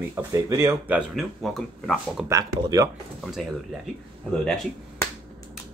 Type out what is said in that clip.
Update video. Guys are new, welcome. If you're not, welcome back, all of y'all. I'm gonna say hello to Dashy. Hello, Dashy.